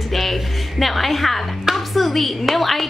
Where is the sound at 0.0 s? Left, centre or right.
Centre.